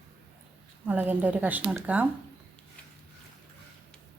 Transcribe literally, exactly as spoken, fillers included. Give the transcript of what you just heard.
മുളകിന്റെ ഒരു കഷ്ണം എടുക്കാം.